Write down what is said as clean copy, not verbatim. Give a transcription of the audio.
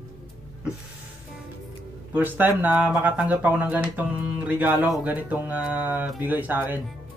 First time na makatanggap ako ng ganitong regalo o ganitong bigay sa akin.